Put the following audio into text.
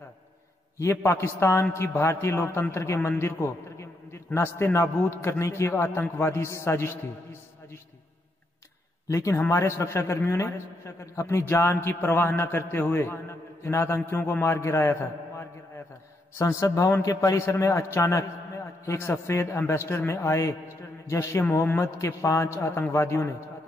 ये पाकिस्तान की भारतीय लोकतंत्र के मंदिर को नास्ते नाबूद करने की एक आतंकवादी साजिश थी, लेकिन हमारे सुरक्षाकर्मियों ने अपनी जान की परवाह न करते हुए इन आतंकियों को मार गिराया था। संसद भवन के परिसर में अचानक एक सफ़ेद एम्बेसडर में आए जैश ए मोहम्मद के 5 आतंकवादियों ने।